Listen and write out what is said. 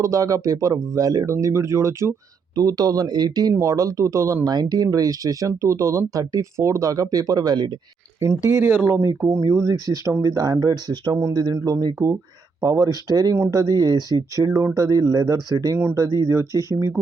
దాకా paper valid ఉంది. మీరు చూడొచ్చు, 2018 model, 2019 registration, 2034 దాకా పేపర్ వ్యాలిడ్. ఇంటీరియర్లో మీకు music system with Android system ఉంది. దీంట్లో మీకు పవర్ స్టీరింగ్ ఉంటుంది, ఏసీ చిల్డ్ ఉంటుంది, లెదర్ సిట్టింగ్ ఉంటుంది. ఇది వచ్చేసి మీకు.